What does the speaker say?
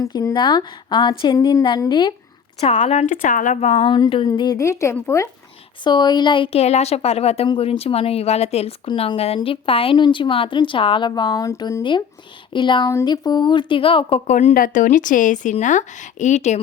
కింద చెందిందండి. చాలా అంటే చాలా బాగుంటుంది ఇది టెంపుల్. సో ఇలా ఈ కైలాస పర్వతం గురించి మనం ఇవాళ తెలుసుకున్నాం కదండి. పైనుంచి మాత్రం చాలా బాగుంటుంది. ఇలా ఉంది పూర్తిగా ఒక కొండతోని చేసిన ఈ టెంపుల్.